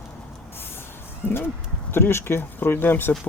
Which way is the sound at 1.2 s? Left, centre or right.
Left.